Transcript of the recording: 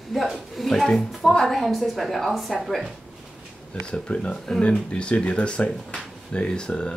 We have four other hamsters, but they're all separate. They're separate now. And then you say the other side, there is a.